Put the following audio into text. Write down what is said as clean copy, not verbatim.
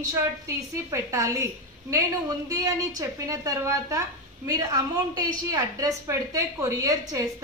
Shot తీసి పెట్టాలి. నేను ఉంది అని చెప్పిన తర్వాత మీరు అమౌంట్ వేసి అడ్రస్ పెడితే కొరియర్ చేస్తాను.